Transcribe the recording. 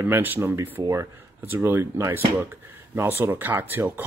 I mentioned them before. It's a really nice book. And also the Cocktail.